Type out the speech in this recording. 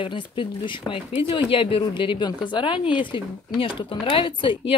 Наверное, из предыдущих моих видео я беру для ребенка заранее, если мне что-то нравится, я